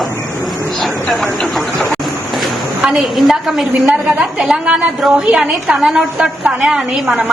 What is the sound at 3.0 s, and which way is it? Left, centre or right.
A woman's voice, centre.